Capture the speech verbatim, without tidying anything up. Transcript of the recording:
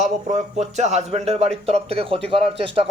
প্রয়োগ করছে, হাজব্যান্ডের বাড়ির তরফ থেকে ক্ষতি করার চেষ্টা।